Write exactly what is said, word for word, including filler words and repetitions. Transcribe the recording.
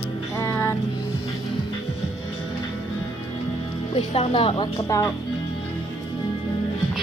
And we found out like about.